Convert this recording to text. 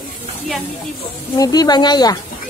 Iya, midi, Bu. Midi banyak ya?